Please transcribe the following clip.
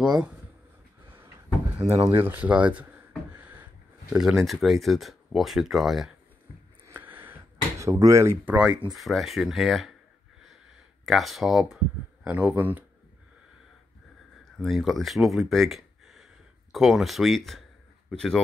Well. And then on the other side, there's an integrated washer dryer. So really bright and fresh in here. Gas hob and oven. And then you've got this lovely big corner suite, which is